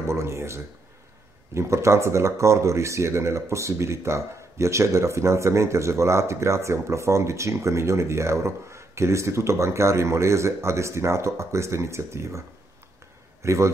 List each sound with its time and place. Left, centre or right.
0.0 s a man's voice: right